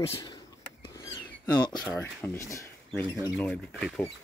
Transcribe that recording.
Oh, sorry, I'm just really annoyed with people.